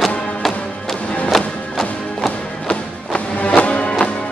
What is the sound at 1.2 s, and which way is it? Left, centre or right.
Music, centre.